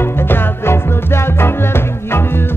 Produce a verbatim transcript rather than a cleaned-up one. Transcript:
And now there's no doubt in loving you.